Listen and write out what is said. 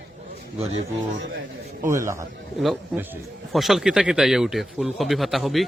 গৌরীপুর, ও এলাকাত বেশি। ফসল কিতা কিতা ইয়ে উঠে? ফুলকপি, পাতাকপি?